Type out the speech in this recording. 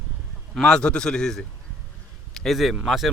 মাছ ধরতে চলে এসেছে। এই যে মাছের।